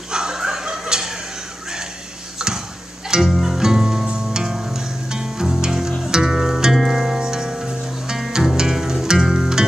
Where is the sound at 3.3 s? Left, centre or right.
Centre.